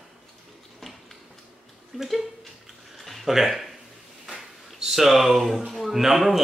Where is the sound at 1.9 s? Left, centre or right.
Centre.